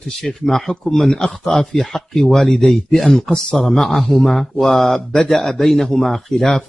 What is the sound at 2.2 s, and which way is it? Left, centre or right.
Speech, centre.